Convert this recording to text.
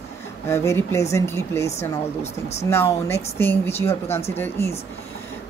Very pleasantly placed and all those things. Now next thing which you have to consider is